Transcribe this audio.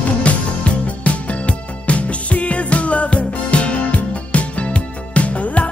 She is a lover.